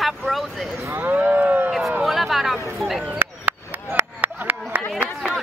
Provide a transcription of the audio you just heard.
Have roses. It's all about our perspective. And it is not.